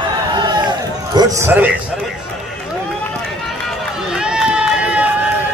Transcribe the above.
Good service.